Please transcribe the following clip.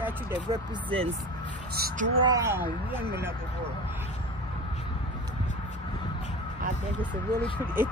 Statue that represents strong women of the world. I think it's a really pretty,